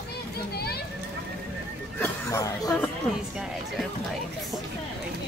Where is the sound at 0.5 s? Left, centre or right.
Left.